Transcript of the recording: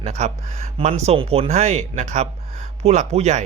นะครับ มันส่งผลให้นะครับผู้หลักผู้ใหญ่